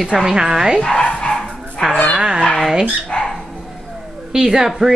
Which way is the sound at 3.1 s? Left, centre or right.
Left.